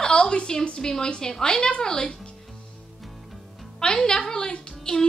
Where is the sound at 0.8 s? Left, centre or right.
Centre.